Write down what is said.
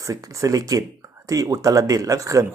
สิริกิติ์ที่อุตรดิตถ์และเขื่อน